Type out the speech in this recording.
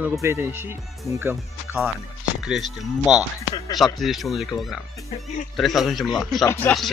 Cu prietenii și mâncăm carne și creștem mare, 71 de kilograme. Trebuie să ajungem la 75.